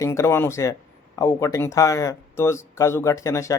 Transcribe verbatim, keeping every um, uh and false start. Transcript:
કરવાનું છે. આવું કટિંગ થાય તો જ કાજુ ગાંઠિયાના શાક.